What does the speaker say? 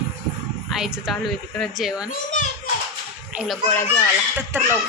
आईचं चालू आहे तिकडं जेवण. आईला गोळ्या घ्याव्या लागतात तर लवकर.